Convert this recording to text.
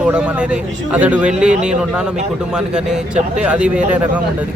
అనేది, అతడు వెళ్ళి నేనున్నాను మీ కుటుంబానికి అని చెప్తే అది వేరే రకంగా ఉండదు.